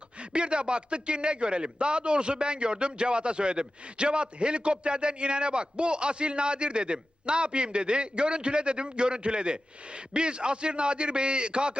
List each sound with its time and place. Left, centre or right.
0.3 s a man's voice: right